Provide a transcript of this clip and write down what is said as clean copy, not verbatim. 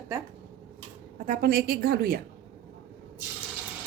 आता आपण एक एक घालूया.